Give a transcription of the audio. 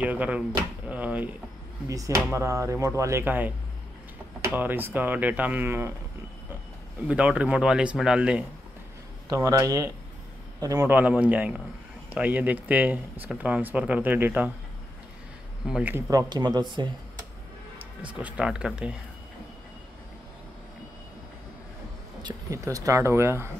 अगर BCM हमारा remote वाले का है और इसका डेटा हम विदाउट रिमोट वाले इसमें डाल दें तो हमारा ये रिमोट वाला बन जाएगा। तो आइए देखते हैं, इसका ट्रांसफ़र करते हैं डेटा मल्टीप्रॉक की मदद से, इसको स्टार्ट करते हैं। चलिए तो स्टार्ट हो गया।